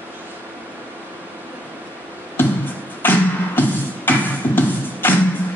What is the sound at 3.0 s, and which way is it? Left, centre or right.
Music, left.